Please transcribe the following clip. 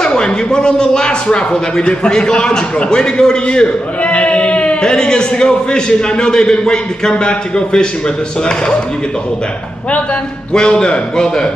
One. You won on the last raffle that we did for Ecological. Way to go to you. Yay. Hetty gets to go fishing. I know they've been waiting to come back to go fishing with us, so that's awesome. You get to hold that. Well done. Well done. Well done.